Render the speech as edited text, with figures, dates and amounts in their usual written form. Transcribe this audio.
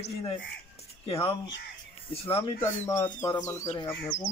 यकीन है कि हम इस्लामी तालीमात पर अमल करें, अपनी हुकूमत।